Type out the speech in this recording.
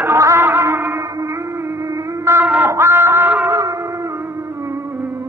أن.